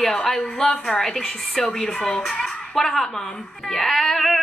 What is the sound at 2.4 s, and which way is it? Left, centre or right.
Music, centre.